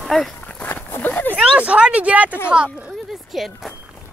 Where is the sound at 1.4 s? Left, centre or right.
Centre.